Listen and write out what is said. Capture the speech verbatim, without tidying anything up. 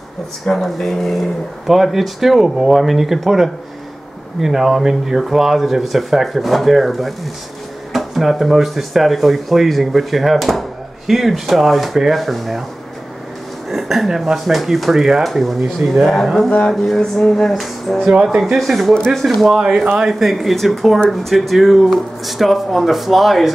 It's gonna be... But it's doable. I mean, you can put a, you know, I mean, your closet if it's effectively there, but it's not the most aesthetically pleasing, but you have a huge size bathroom now. That must make you pretty happy when you see that, huh? Without using this. So I think this is what this is why I think it's important to do stuff on the fly.